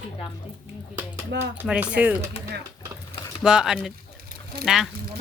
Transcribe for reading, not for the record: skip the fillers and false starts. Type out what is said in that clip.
บ่ บ่ได้ซื้อ บ่อันนะ